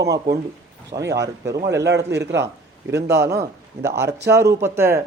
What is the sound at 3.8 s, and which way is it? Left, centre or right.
Speech, centre.